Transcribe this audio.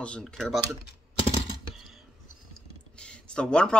Doesn't care about the. It's the one problem.